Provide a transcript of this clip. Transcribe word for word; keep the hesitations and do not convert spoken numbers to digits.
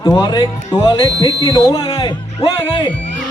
ตัวเล็กตัวเล็กพริกขี้หนูว่าไง ว่าไง